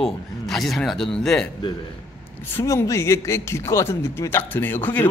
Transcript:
다시 산에 놔뒀는데 네네. 수명도 이게 꽤 길 것 같은 느낌이 딱 드네요. 크기를.